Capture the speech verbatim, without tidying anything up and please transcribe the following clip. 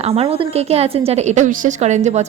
আমার মতন কে কে আছেন যারা এটা বিশ্বাস করেন যে বছর